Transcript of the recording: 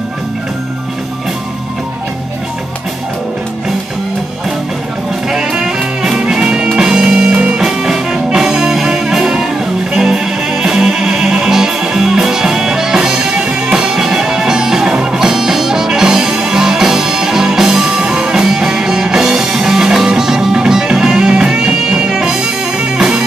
(no speech)